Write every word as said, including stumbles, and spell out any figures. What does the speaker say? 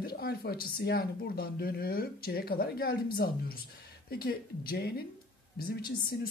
Alfa açısı, yani buradan dönüp C'ye kadar geldiğimizi anlıyoruz. Peki C'nin bizim için sinüs